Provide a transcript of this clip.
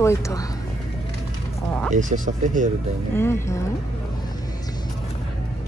8, ó. Esse é só Ferrero daí, né? Uhum.